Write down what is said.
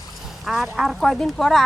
আর কয়দিন পরে।